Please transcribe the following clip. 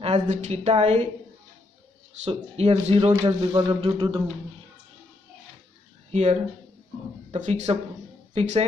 As the theta I, so here 0 just because of due to the here the fix end.